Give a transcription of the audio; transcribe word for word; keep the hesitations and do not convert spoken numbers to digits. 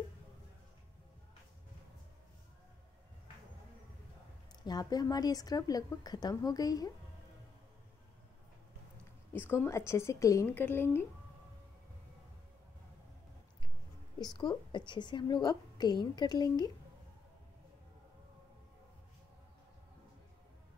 यहाँ पे हमारी स्क्रब लगभग ख़त्म हो गई है। इसको हम अच्छे से क्लीन कर लेंगे। इसको अच्छे से हम लोग अब क्लीन कर लेंगे।